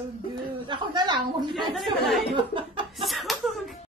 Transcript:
Good. Ako na lang. Huwag na. So.